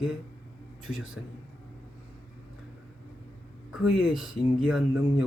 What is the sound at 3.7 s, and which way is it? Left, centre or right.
A man's voice, centre.